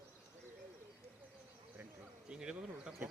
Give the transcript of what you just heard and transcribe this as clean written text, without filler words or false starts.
ಹಿಂಗೆ ಹಿಡಿಬೇಕ್ರಿ ಉಲ್ಟಾ.